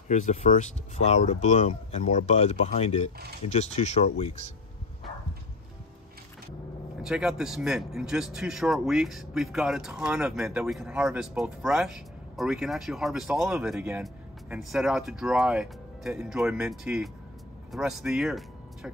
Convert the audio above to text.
Here's the first flower to bloom and more buds behind it in just 2 short weeks. And check out this mint. In just 2 short weeks, we've got a ton of mint that we can harvest both fresh, or we can actually harvest all of it again and set it out to dry to enjoy mint tea the rest of the year. Check.